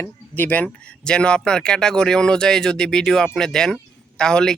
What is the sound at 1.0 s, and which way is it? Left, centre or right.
Speech, centre.